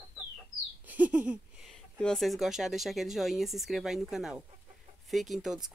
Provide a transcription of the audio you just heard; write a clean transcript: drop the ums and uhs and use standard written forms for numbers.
Se vocês gostaram, deixa aquele joinha, se inscreva aí no canal. Fiquem todos com